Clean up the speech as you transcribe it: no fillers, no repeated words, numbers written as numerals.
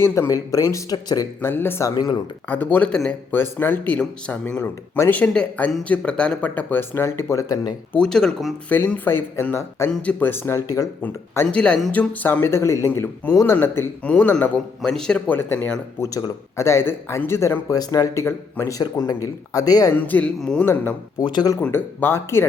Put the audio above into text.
തമ്മിൽ ബ്രെയിൻ സ്ട്രക്ചറിൽ നല്ല സാമ്യങ്ങളുണ്ട്. അതുപോലെ തന്നെ പേഴ്സണാലിറ്റിയിലും സാമ്യങ്ങളുണ്ട്. മനുഷ്യന്റെ 5 പ്രധാനപ്പെട്ട പേഴ്സണാലിറ്റി പോലെ തന്നെ പൂച്ചകൾക്കും ഫെലിൻ 5 എന്ന 5 പേഴ്സണാലിറ്റികൾ ഉണ്ട്. 5-ൽ 5ഉം സാമ്യതകളില്ലെങ്കിലും മൂന്നെണ്ണത്തിൽ മൂന്നെണ്ണവും മനുഷ്യരെ പോലെ തന്നെയാണ് പൂച്ചകളും. അതായത് 5 തരം പേഴ്സണാലിറ്റികൾ മനുഷ്യർക്കുണ്ടെങ്കിൽ അതേ 5-ൽ 3 എണ്ണം പൂച്ചകൾക്കുണ്ട്. ബാക്കി